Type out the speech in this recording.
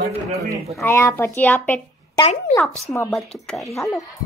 આયા પછી આપે ટાઈમ લાપ્સમાં બધું કરી. હાલો.